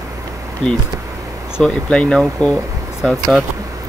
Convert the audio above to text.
Please. So apply now को साथ साथ।